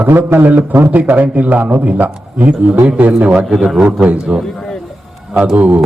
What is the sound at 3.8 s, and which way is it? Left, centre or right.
Speech, right.